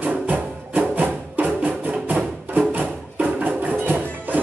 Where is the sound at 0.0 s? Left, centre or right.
Right.